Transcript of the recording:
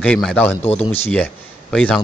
可以买到很多东西耶，非常。